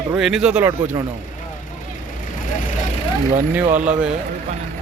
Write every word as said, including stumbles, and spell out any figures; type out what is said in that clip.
ఎన్ని జతలు పట్టుకొచ్చినావు నువ్వు? ఇవన్నీ వాళ్ళవే.